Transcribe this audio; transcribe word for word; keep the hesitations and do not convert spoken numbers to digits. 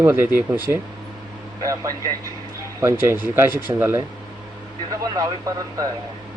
मध्ये ती एकोणीसशे पंच्याऐंशी. पंच्याऐंशी. काय शिक्षण झालं आहे? तिचं पण दहावीपर्यंत आहे.